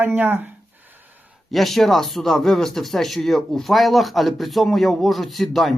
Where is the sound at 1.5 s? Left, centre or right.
Centre.